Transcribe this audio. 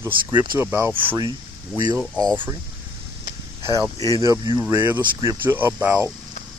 The scripture about free will offering? Have any of you read the scripture about